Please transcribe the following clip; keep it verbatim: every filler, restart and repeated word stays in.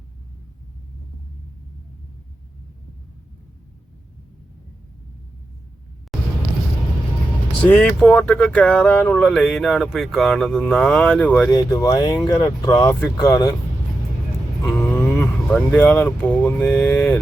See പോർട്ടൊക്കെ കയറാനുള്ള ലൈനാണ് ഇപ്പോൾ ഈ കാണുന്നത്. നാല് വരിയായിട്ട് ഭയങ്കര ട്രാഫിക്കാണ്. വണ്ടികളാണ് പോകുന്നേ.